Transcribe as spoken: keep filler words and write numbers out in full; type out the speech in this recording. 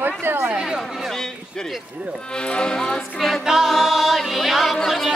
Tři, čtyři. Расцветали яблони.